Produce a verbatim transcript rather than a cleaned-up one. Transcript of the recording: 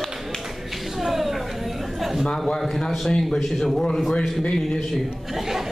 My wife cannot sing, but she's the world's greatest comedian, is she?